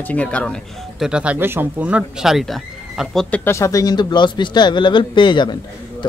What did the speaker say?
ম্যাচিংয়ের কারণে। তো এটা থাকবে সম্পূর্ণ শাড়িটা, আর প্রত্যেকটার সাথে কিন্তু ব্লাউজ পিসটা অ্যাভেলেবেল পেয়ে যাবেন। তো।